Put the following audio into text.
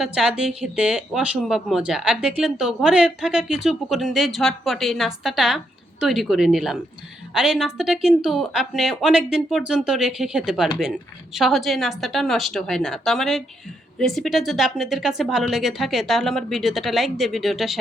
চা দিয়ে খেতে অসম্ভব মজা। আর দেখলেন তো ঘরে থাকা কিছু উপকরণ দিয়ে ঝটপট এই নাস্তাটা তৈরি করে নিলাম। আর এই নাস্তাটা কিন্তু আপনি অনেক দিন পর্যন্ত রেখে খেতে পারবেন, সহজে এই নাস্তাটা নষ্ট হয় না। তো আমার এই রেসিপিটা যদি আপনাদের কাছে ভালো লেগে থাকে তাহলে আমার ভিডিওটা লাইক দিয়ে ভিডিওটা।